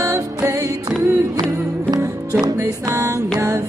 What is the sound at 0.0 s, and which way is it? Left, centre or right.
Music, right.